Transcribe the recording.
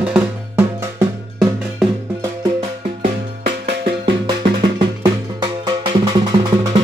(no speech)